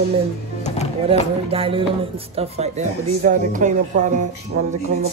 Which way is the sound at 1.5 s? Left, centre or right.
Centre.